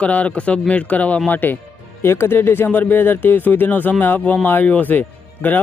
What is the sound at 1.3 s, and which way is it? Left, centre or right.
Speech, left.